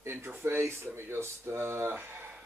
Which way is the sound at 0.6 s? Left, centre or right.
Right.